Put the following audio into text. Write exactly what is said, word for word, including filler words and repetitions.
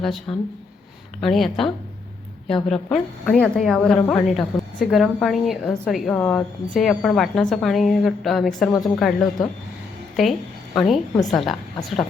छान. आणि आता यावर आपण आणि आता यावर गरम पाणी टाकून, जे गरम पाणी, सॉरी, जे आपण वाटणाचं पाणी मिक्सरमधून काढलं होतं ते आणि मसाला असं टाकून.